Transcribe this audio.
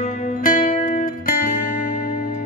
(no speech)